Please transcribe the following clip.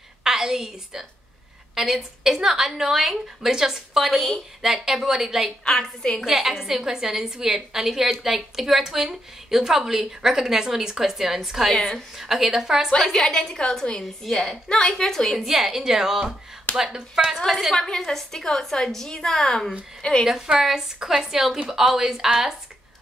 At least. And it's not annoying, but it's just funny that everybody like asks the same question. Yeah, asks the same question, and it's weird. And if you're a twin, you'll probably recognize some of these questions. Cause okay, the first question. If you're identical twins? Yeah. No, if you're twins. Yeah, in general. But the first question. This part here stick out, so jeez. Anyway, the first question people always ask: